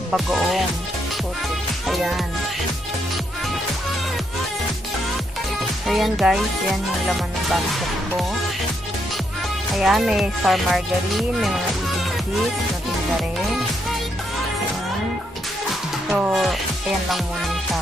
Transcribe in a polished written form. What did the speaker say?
Bagoong. Ayan. So, ayan guys, yan yung laman ng basket ko. Ayan, may star margarine, may mga eating cheese na tinda rin. Ayan. So, ayan lang muna yung sa